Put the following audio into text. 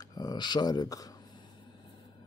Шарик.